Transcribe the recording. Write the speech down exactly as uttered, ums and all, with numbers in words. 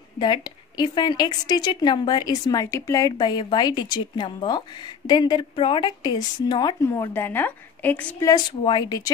That if an x digit number is multiplied by a y digit number, then their product is not more than a x plus y digit.